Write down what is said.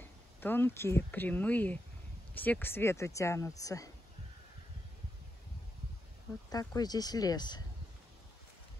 Тонкие, прямые, все к свету тянутся. Вот такой здесь лес.